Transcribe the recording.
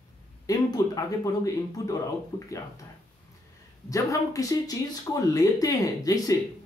Input, आगे पढ़ोगे input और आउटपुट क्या होता है। जब हम किसी चीज को लेते हैं, जैसे